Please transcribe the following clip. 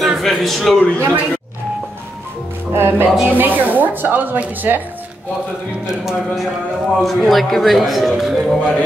Very slowly. Ja, maar met die in één keer hoort ze alles wat je zegt. Dat riep tegen mij van, ja, hoe oud ben jij? Lekker bezig.